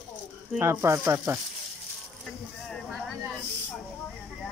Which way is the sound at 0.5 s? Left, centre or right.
Right.